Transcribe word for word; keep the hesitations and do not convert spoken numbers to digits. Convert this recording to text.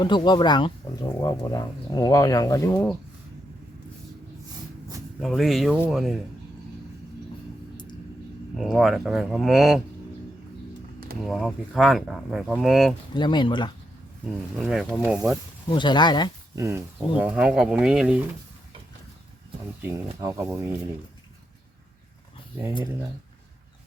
คนทุกข์ว่าบ่ดัง คนทุกข์เว่าบ่ดังหมู่เว้าหยังก็อยู่ ลังลี่อยู่อันนี้ หมู่เว้าแล้วก็แม่นความหมู่ หมู่ว่าเฮาขี้คร้านก็แม่นความหมู่ แล้วแม่นบ่ล่ะ อืมมันแม่นความหมู่เบิด หมู่ใส่ร้ายได้ อืมของเฮาก็บ่มีอีหลี ความจริงเฮาก็บ่มีอีหลี สิให้เฮ็ดได้